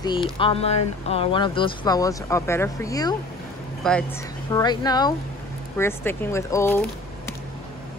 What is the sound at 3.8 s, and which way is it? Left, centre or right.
Speech, centre.